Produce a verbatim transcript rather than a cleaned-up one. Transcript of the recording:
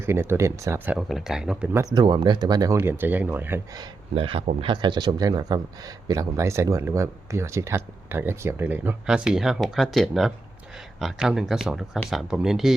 คือในตัวเด่นสำหรับสายออกกำลังกายเนาะเป็นมัดรวมเนอะแต่ว่าในห้องเรียนจะแยกหน่อยให้นะครับผมถ้าใครจะชมแยกหน่อยก็เวลาผมไลฟ์สายด่วนหรือว่าพี่สมาชิกทักทางแอปเขียวได้เลยเนาะห้าสี่ ห้าหก ห้าเจ็ดนะ อ่าเก้าหนึ่ง เก้าสอง เก้าสามผมเน้นที่